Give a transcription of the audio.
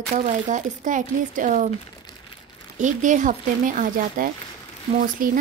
कब आएगा। इसका एटलीस्ट 1-1.5 हफ्ते में आ जाता है मोस्टली ना।